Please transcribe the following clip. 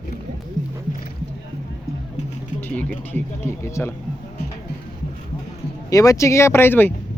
ठीक आहे, ठीक आहे, ठीक आहे. चला, ये बच्चे की क्या प्राइस भाई?